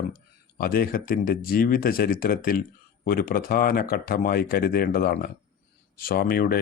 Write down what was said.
അദ്ദേഹത്തിന്റെ ജീവിത ചരിത്രത്തിൽ ഒരു പ്രധാന ഘട്ടമായി കരുതേണ്ടതാണ്. സ്വാമിയുടെ.